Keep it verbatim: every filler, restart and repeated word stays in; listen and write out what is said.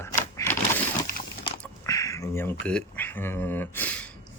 ഇനി നമുക്ക്.